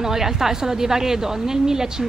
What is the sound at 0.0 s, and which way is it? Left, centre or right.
A woman's voice, centre.